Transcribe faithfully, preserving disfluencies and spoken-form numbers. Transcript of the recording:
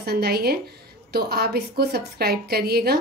पसंद आई है तो आप इसको सब्सक्राइब करिएगा।